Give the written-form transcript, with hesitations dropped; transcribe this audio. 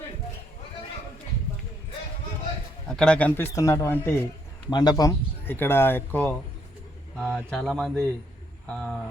అక్కడ కనిపిస్తున్నటువంటి మండపం. ఇక్కడ ఎక్కువ చాలామంది.